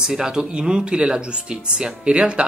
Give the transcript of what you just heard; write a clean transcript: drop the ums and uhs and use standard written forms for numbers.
Considerato inutile la giustizia. In realtà